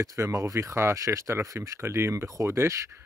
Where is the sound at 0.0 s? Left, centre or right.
Right.